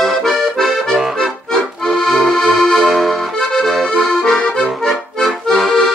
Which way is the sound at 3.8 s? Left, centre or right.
Centre.